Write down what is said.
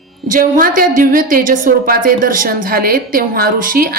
जेव्हा त्या दिव्य तेजस्वरूपाचे दर्शन झाले, तेव्हा ऋषी.